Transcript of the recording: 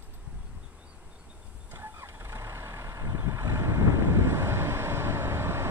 (no speech)